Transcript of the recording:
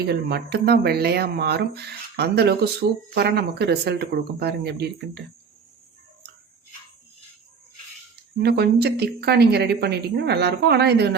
மட்டும்தான் வெள்ளையாக மாறும். அந்தளவுக்கு சூப்பராக நமக்கு ரிசல்ட் கொடுக்கும். பாருங்கள் எப்படி இருக்குன்ட்டு. இன்னும் கொஞ்சம் திக்காக நீங்கள் ரெடி பண்ணிட்டீங்கன்னா நல்லாயிருக்கும். ஆனால் இது